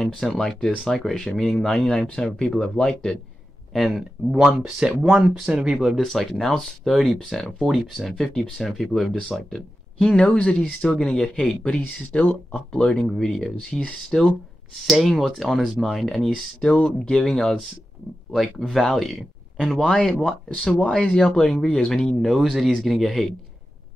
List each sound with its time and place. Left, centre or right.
0.0 s speech: centre
3.7 s speech: centre
5.7 s speech: centre
8.1 s speech: centre
12.1 s speech: left
12.5 s speech: centre
12.9 s speech: centre
16.7 s speech: left
17.1 s speech: centre
18.7 s speech: centre
22.3 s speech: centre